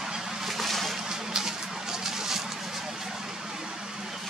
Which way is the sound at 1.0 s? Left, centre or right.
Centre.